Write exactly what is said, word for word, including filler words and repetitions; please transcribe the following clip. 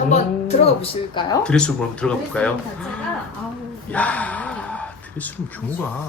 한번 들어가 보실까요? 드레스룸 한번 들어가 볼까요? 자체가 아우, 야, 드레스룸 규모가.